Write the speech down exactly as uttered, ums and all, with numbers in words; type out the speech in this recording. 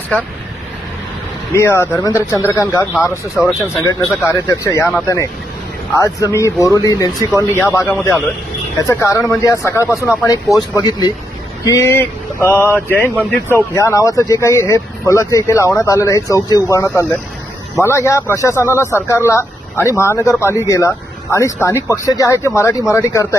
नमस्कार, मी अ, धर्मेंद्र चंद्रकांत घाग, महाराष्ट्र संरक्षण संघटनेचा कार्याध्यक्ष या नात्याने आज मी बोरिवली नेन्सी कॉलनी या भागामध्ये आलोय. याचं कारण म्हणजे आज सकाळपासून आपण एक पोस्ट बघितली की अ, जैन मंदिर चौक ह्या नावाचं जे काही हे फलक जे इथे लावण्यात आलेलं आहे, हे चौक जे उभारण्यात आलं आहे, मला या प्रशासनाला, सरकारला आणि महानगरपालिकेला आणि स्थानिक पक्ष जे आहेत ते मराठी मराठी करतायत.